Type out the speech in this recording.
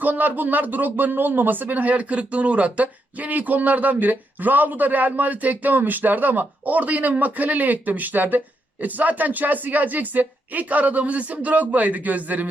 İkonlar bunlar. Drogba'nın olmaması beni hayal kırıklığına uğrattı. Yeni ikonlardan biri. Raul'u da Real Madrid'e eklememişlerdi ama orada yine Makelele'yi eklemişlerdi. Zaten Chelsea gelecekse ilk aradığımız isim Drogba'ydı gözlerimiz.